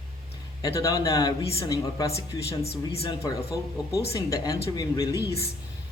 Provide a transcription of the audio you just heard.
Ito daw na reasoning or prosecution's reason for opposing the interim release.